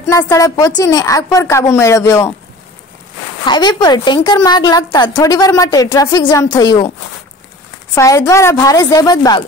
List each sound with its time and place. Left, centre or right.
0.1 s a woman's voice: centre
3.4 s a woman's voice: centre
7.9 s a woman's voice: centre